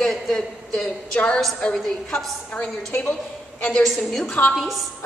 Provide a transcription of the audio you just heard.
The jars or the cups are in your table, and there's some new copies.